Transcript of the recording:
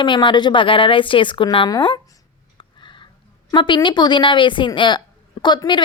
మేము ఆ రోజు బగారా రైస్ చేసుకున్నాము. మా పిన్ని పుదీనా వేసి, కొత్తిమీర.